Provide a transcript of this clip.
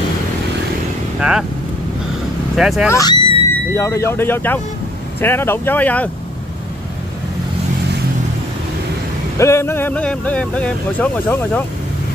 Hả? Xe nè. Đi vô, đi vô, đi vô trong. Xe nó đụng cho bây giờ. Đứng im, đứng im, đứng im, đứng im, đứng im, ngồi xuống, ngồi xuống, ngồi xuống.